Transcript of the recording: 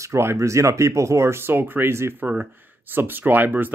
Subscribers, you know, people who are so crazy for subscribers.